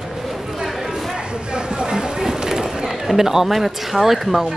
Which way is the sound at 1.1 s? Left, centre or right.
Centre.